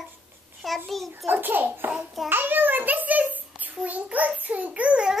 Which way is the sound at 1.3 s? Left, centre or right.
Right.